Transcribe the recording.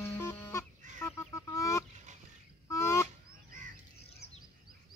(no speech)